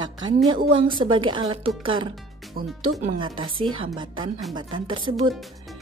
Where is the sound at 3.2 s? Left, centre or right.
Centre.